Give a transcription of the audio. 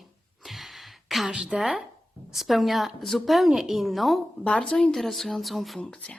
Każde spełnia zupełnie inną, bardzo interesującą funkcję.